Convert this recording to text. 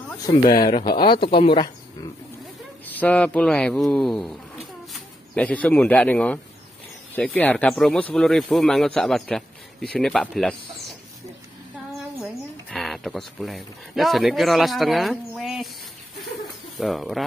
Sembar, heeh, teko murah. 10.000. Nek sesuk mundak ning. Saiki harga promo 10.000 mangut sak wadah. Isine 14. Nah, teko 10.000. Nek jane iki 12,5. Wis. Tuh, ora.